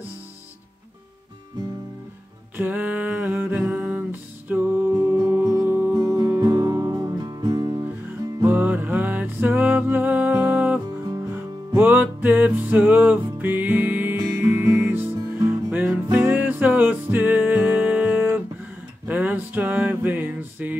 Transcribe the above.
Drought and storm, what heights of love, what depths of peace, when fears are still and striving cease.